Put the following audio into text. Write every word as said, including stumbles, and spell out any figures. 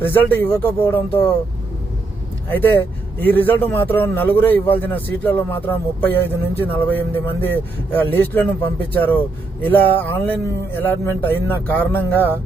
Result ఇవ్వకపోవడంతో అయితే ఈ రిజల్ట్ మాత్రం నలుగురే ఇవ్వాల్సిన సీట్లలో మాత్రం ముప్పై ఐదు నుంచి నలభై ఎనిమిది మంది ఆ, లిస్టులను పంపించారు. ఇలా ఆన్లైన్ అలాట్మెంట్ అయిన కారణంగా.